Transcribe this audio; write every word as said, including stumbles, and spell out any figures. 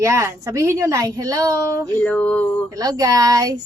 Yan. Sabihin nyo, Nay, hello. Hello. Hello, guys.